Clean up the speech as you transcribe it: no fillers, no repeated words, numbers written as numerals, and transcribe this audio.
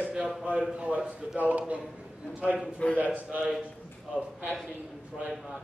Our prototypes, develop them, and take them through that stage of patenting and trademarking.